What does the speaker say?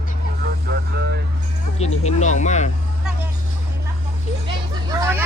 เมื่อกี้นี่เห็นน้องมา